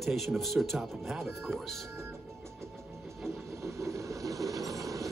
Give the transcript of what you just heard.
Of Sir Topham Hatt, of course.